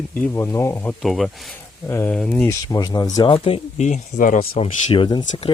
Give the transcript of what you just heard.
І воно готове. Ніж можна взяти, і зараз вам ще один секрет.